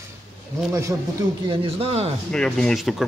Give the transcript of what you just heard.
Ну, насчет бутылки я не знаю. Ну, я думаю, что